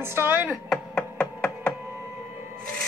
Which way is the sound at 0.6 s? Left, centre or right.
Centre.